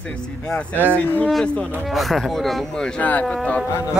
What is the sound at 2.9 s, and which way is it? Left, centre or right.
Speech, left.